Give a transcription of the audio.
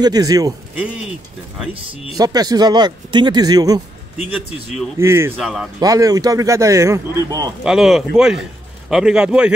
Tinga Tizil. Eita, aí sim, hein? Só pesquisa lá, Tinga Tizil, viu? Tinga Tizil, vou pesquisar lá. Valeu, muito obrigado aí, viu? Tudo de bom. Falou, boa. Obrigado, boa.